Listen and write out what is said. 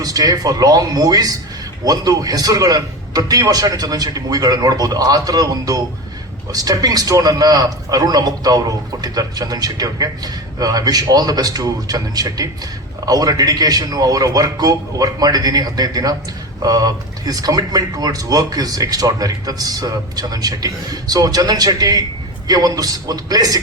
Stay for long movies. ಒಂದು ಹೆಸರುಗಳ ಪ್ರತಿ ವರ್ಷ ನೀವು ಚಂದನ್ ಶೆಟ್ಟಿ ಮೂವಿಗಳನ್ನ ನೋಡ್ಬೋದು. ಆ ಥರದ ಒಂದು ಸ್ಟೆಪ್ಪಿಂಗ್ ಸ್ಟೋನ್ ಅನ್ನ ಅರುಣ್ ಅಮುಕ್ತ ಅವರು ಕೊಟ್ಟಿದ್ದಾರೆ ಚಂದನ್ ಶೆಟ್ಟಿ ಅವ್ರಿಗೆ. I wish all the best to Chandan Shetty. ಅವರ ಡೆಡಿಕೇಶನ್, ಅವರ ವರ್ಕ್ ಮಾಡಿದ್ದೀನಿ 15 ದಿನ. His commitment towards work is extraordinary. That's Chandan Shetty. So Chandan ಶೆಟ್ಟಿಗೆ ಒಂದು ಪ್ಲೇಸ್.